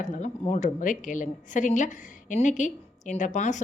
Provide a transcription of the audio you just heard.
இருந்தாலும் 3 முறை கேளுங்க. சரிங்களா? இன்றைக்கி இந்த பாசுரம்.